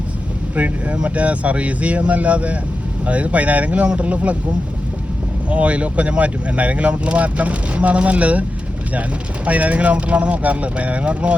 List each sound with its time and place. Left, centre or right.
0.5 s speech: right
5.5 s speech: right
9.5 s speech: right